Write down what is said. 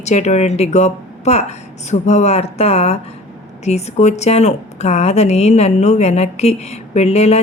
ఇచ్చేటువంటి గొప్ప శుభవార్త తీసుకువచ్చాను. కాదని నన్ను వెనక్కి వెళ్ళేలా.